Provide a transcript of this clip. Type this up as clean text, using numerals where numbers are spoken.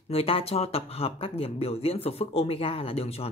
Người ta cho tập hợp các điểm biểu diễn số phức omega là đường tròn.